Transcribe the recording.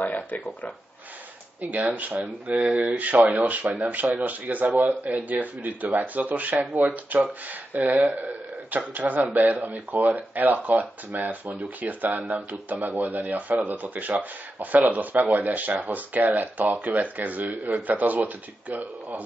Játékokra. Igen, sajnos, vagy nem sajnos, igazából egy üdítő változatosság volt, csak az ember, amikor elakadt, mert mondjuk hirtelen nem tudta megoldani a feladatot, és a feladat megoldásához kellett a következő, tehát az volt, hogy az